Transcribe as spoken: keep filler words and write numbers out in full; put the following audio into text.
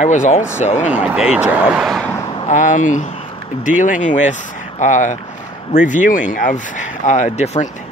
I was also, in my day job, um, dealing with uh, reviewing of uh, different